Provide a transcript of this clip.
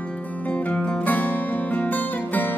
(no speech)